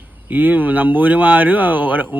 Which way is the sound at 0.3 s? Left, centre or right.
Right.